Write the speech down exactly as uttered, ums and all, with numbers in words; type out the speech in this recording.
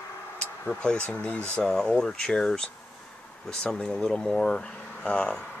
Replacing these uh, older chairs with something a little more uh,